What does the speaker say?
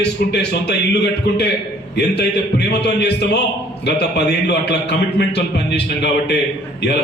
చేసుకుంటే, సొంత ఇల్లు కట్టుకుంటే ఎంతైతే ప్రేమతో చేస్తామో గత 10 ఏళ్ళు అట్లా కమిట్మెంట్ తో పనిచేసినాం కాబట్టి ఇలా.